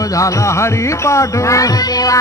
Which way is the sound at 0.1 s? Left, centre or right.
Left.